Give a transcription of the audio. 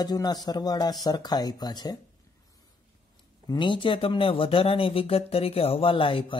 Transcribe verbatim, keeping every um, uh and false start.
બાજુના સરવાળા સરખા આપ્યા છે. નીચે તમને વધારાની વિગત તરીકે હવાલા આપ્યા.